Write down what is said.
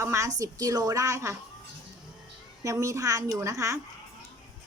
ประมาณ 10 กิโลได้ค่ะ ยังมีทานอยู่นะคะ